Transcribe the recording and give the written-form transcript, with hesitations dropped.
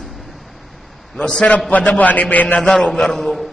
نو صرف په ده باندې به نظر وګرځو.